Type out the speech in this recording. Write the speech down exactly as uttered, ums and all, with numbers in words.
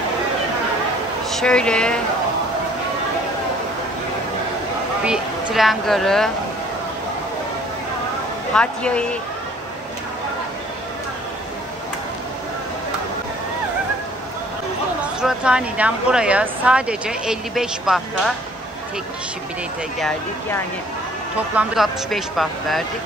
Şöyle bir tren garı. Hat Yai. Surat Thani'den buraya sadece elli beş bahta tek kişi bilete geldik. Yani toplamda altmış beş baht verdik.